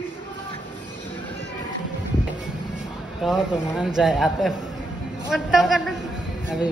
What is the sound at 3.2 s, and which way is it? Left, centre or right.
Speech, centre.